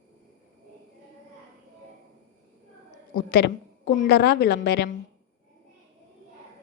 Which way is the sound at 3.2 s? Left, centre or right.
Left.